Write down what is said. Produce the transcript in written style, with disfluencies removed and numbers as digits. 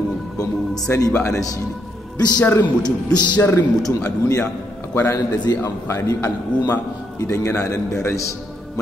Ba mu sani ba anan shine duk sharrin mutum a duniya, akwai ranar da zai amfani al'umma idan yana nan da ran shi.